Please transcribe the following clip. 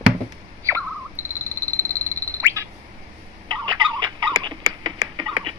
(no speech)